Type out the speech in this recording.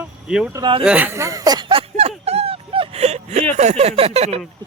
हे उठून आधी मी येतो सेकंड शिफ्ट करून.